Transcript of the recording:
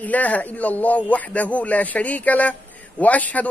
ইলাহা ইল্লাল্লাহু ওয়াহদাহু লা শারীকা লাহু ওয়া আশহাদু।